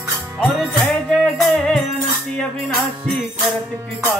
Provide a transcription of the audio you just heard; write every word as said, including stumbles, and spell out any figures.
और जय जय जय अनंत अविनाशी करत कृपा।